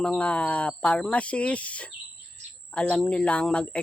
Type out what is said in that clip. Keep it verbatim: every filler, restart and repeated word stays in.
Mga pharmacist, alam nilang mag.